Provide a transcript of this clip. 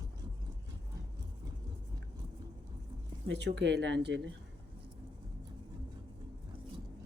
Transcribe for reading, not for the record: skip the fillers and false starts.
Ve çok eğlenceli.